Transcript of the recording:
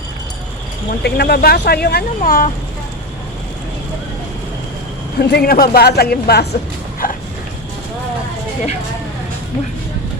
Muntik na mabasag yung ano mo. Muntik na mabasag yung baso.